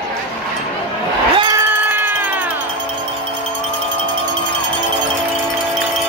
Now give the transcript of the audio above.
Yeah!